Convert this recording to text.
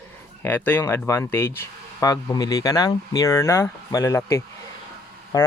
Ito yung advantage pag bumili ka ng mirror na malalaki.